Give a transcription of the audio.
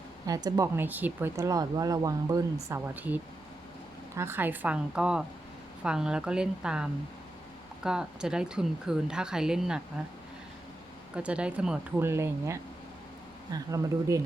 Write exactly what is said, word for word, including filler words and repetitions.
แอดจะบอกในคลิปไว้ตลอดว่าระวังเบิ้ลเสาร์อาทิตย์ ถ้าใครฟังก็ฟังแล้วก็เล่นตาม ก็จะได้ทุนคืน ถ้าใครเล่นหนักนะ ก็จะได้เสมอทุนอะไรอย่างเงี้ย อ่ะ เรามาดูเด่น